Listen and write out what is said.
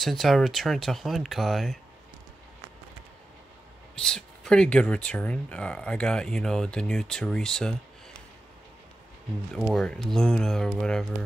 Since I returned to Honkai, it's a pretty good return. I got, you know, the new Teresa or Luna or whatever.